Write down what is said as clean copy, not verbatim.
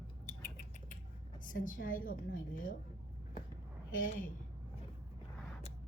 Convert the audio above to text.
ซันชายหลบหน่อยเร็ว เฮ้ย.